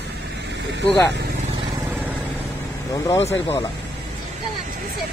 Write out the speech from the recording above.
ఎక్కువగా 2 రోజులు సరిపోవాలా.